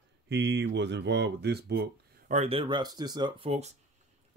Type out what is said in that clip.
He was involved with this book. All right, that wraps this up, folks.